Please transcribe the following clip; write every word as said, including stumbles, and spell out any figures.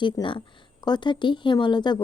উচিত না। কথাটি হেমলতা।